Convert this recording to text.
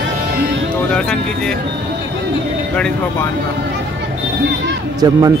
तो दर्शन कीजिए गणेश भगवान का। जब मन।